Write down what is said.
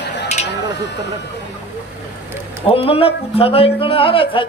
वो मन्ने पूछा था एक दिन, अरे।